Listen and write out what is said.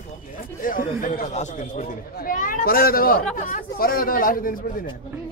Last ತಿನ್ಸ್ಬಿಡ್ತೀನಿ, ಪರವಾಗಿಲ್ಲ ತಗೋ, ಪರವಾಗಿಲ್ಲ ತಗೋ, ಲಾಸ್ಟ್ ತಿನ್ಸ್ಬಿಡ್ತೀನಿ.